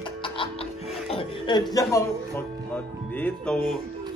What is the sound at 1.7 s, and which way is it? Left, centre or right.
Speech, centre.